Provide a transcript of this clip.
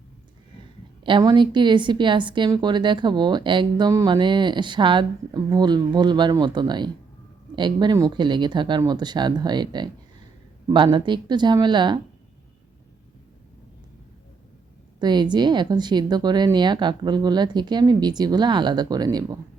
এমন একটি রেসিপি আজকে আমি করে দেখাবো, একদম মানে স্বাদ ভুলবার মতো নয়, একবারে মুখে লেগে থাকার মতো স্বাদ হয় এটাই। বানাতে একটু ঝামেলা। তো এই যে এখন সিদ্ধ করে নেওয়া কাঁকরোলগুলো থেকে আমি বিচিগুলো আলাদা করে নেব।